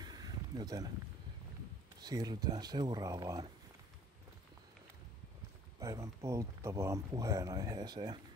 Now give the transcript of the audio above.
Joten siirrytään seuraavaan päivän polttavaan puheenaiheeseen.